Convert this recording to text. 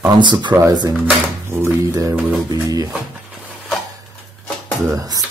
Unsurprisingly, there will be the